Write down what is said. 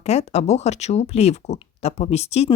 Пакет або харчову плівку та помістіть.